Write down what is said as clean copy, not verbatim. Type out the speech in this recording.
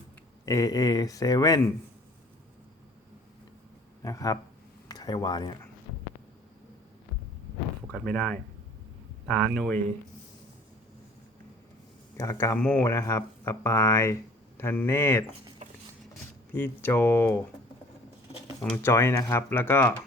AA7 นะครับใครวะเนี่ย โฟกัสไม่ได้ ตาหนุย กากาโมนะครับตาปายทันเนต พี่โจ น้องจอยนะครับ แล้วก็